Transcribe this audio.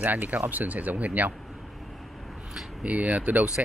Ra thì các option sẽ giống hệt nhau. Thì từ đầu xe.